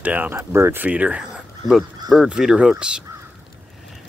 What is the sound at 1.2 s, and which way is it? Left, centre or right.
Dog, centre.